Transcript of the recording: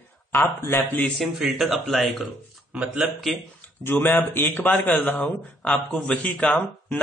आप Laplacian filter apply करो। मतलब कि जो मैं अब एक बार कर रहा हूं आपको वही काम